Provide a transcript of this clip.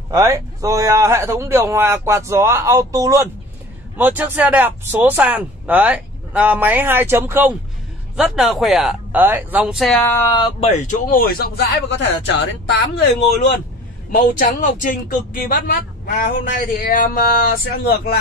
Đấy, rồi hệ thống điều hòa quạt gió auto luôn. Một chiếc xe đẹp số sàn. Đấy, máy 2.0 rất là khỏe. Đấy, dòng xe 7 chỗ ngồi rộng rãi và có thể chở đến 8 người ngồi luôn. Màu trắng ngọc trinh cực kỳ bắt mắt. Và hôm nay thì em sẽ ngược lại.